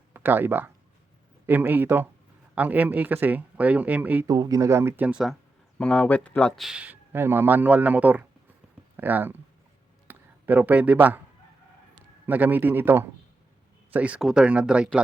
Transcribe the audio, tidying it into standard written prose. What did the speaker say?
Kaiba. MA ito. Ang MA kasi, kaya yung MA2, ginagamit yan sa mga wet clutch. Ayan, mga manual na motor. Ayan. Pero pwede ba na gamitin ito sa scooter na dry clutch?